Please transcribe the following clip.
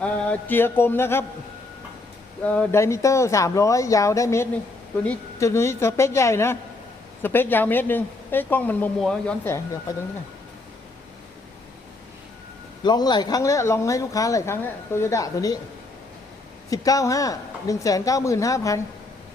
เจียกลมนะครับ diameter 300 ยาวได้เมตรหนึ่งตัวนี้สเปคใหญ่นะ สเปคยาวเมตรหนึ่งเอ้ยกล้องมันมัวมัวๆย้อนแสง เดี๋ยวไปตรงนี้กัน ลองหลายครั้งแล้ว ลองให้ลูกค้าหลายครั้งแล้วโตโยดะตัวนี้ 19.5 195,000